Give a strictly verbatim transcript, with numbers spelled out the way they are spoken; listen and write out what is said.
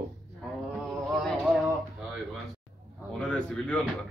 Aa. Hayır ben... O neresi biliyor musun?